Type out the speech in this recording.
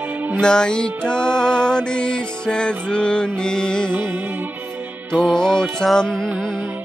泣いたりせずに、父さん。